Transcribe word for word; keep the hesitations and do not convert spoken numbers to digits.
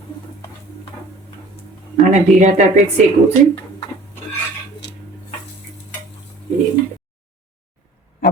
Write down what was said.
અને ધીરા તાપે જ શેકવું છે.